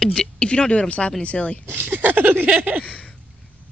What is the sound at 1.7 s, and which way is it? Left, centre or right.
Speech, right.